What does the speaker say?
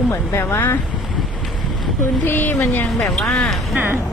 เหมือนแบบว่า พื้นที่มันยังแบบว่า